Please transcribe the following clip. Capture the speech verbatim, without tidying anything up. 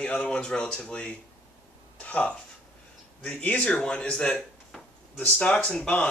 The other one's relatively tough. The easier one is that the stocks and bonds.